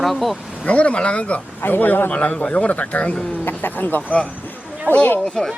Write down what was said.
라고. 요거는 말랑한 거. 아니, 요거는 말랑한 거. 요거는 딱딱한 거. 딱딱한 거. 어. 예. 어서.